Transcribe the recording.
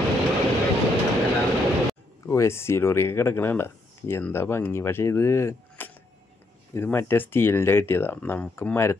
ഓ, SC ലോറിയൊക്കെ കിടക്കണ എന്താ ഭംഗി. പക്ഷേ ഇത് മറ്റേ സ്റ്റീലിന്റെ കിട്ടിയതാണ്. നമുക്ക്.